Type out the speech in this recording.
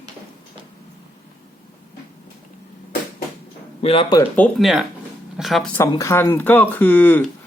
เวลาเปิดปุ๊บเนี่ยนะครับสำคัญก็คือ